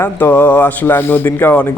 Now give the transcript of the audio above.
তো আসলে আমি ওদিনকে অনেক।